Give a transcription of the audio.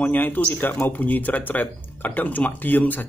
Itu tidak mau bunyi ceret-ceret, kadang cuma diem saja.